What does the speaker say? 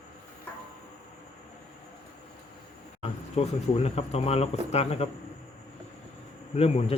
โชว์00นะครับ ต่อมาเรากด start นะครับ เริ่มหมุน.